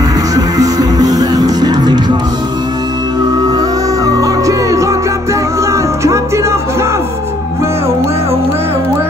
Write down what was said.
Okay, Rock am Beckenrand, habt ihr noch Kraft?